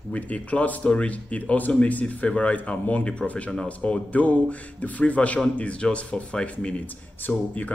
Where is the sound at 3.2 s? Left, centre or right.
Centre.